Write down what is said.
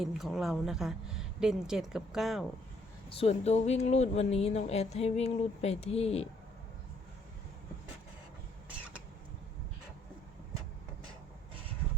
นของเรานะคะ เด่น 7 กับ 9 ส่วนตัววิ่งรูดวันนี้น้องแอดให้วิ่งรูดไปที่